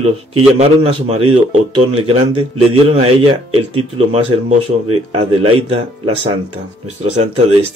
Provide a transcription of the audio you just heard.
Que llamaron a su marido Otón el Grande, le dieron a ella el título más hermoso de Adelaida la Santa. Nuestra santa de este